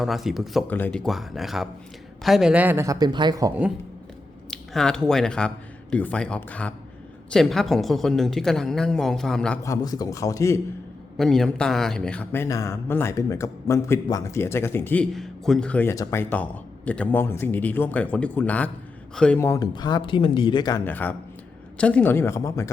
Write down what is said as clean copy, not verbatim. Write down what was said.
ราศีพฤษภกันเลยดีกว่านะครับไพ่ใบแรกนะครับเป็นไพ่ของ 5 ถ้วยนะครับหรือ Five of Cups เห็นภาพของคนคนหนึ่งที่กำลังนั่งมองความรักความรู้สึกของเขาที่ มันมีน้ำตาเห็นไหมครับ แม่น้ำมันไหลเป็นเหมือนกับมันผิดหวังเสียใจกับสิ่งที่คุณเคยอยากจะไปต่อ อยากจะมองถึงสิ่งดีๆร่วมกันกับคนที่คุณรัก เคยมองถึงภาพที่มันดีด้วยกันนะครับ ฉะนั้นสิ่งเหล่านี้หมายความว่าเหมือนกับ